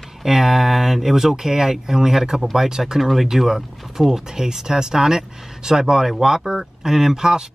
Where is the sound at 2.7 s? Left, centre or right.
Centre.